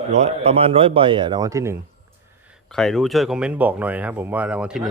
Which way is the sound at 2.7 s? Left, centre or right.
Centre.